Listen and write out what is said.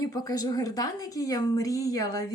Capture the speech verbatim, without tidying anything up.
Покажу гердан, який я мріяла.